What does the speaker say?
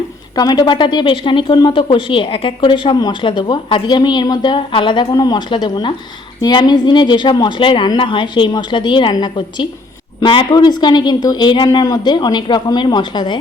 Tomato বাটা দিয়ে বেশ খানিকক্ষণ মতো কষিয়ে এক এক করে সব মশলা দেবো। আজকে আমি এর মধ্যে আলাদা কোনো মশলা দেবো না, নিরামিষ দিনে যেসব মশলায় রান্না হয় সেই মশলা দিয়ে রান্না করছি। মায়াপুর ইস্কনে কিন্তু এই রান্নার মধ্যে অনেক রকমের মশলা দেয়।